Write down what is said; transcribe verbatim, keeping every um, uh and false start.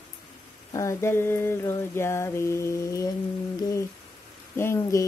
காதல் ரோஜாவே எங்கே எங்கே.